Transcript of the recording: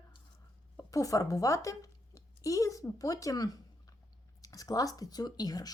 Пофарбувати і потім скласти цю іграшку.